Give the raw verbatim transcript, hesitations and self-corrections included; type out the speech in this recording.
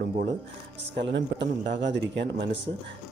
മ്പോൾ സ്ഖലനം പെട്ടെന്നുണ്ടാകാതിരിക്കാൻ മനസ്സ്.